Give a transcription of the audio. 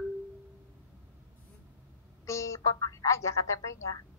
Dipotoin aja KTP-nya.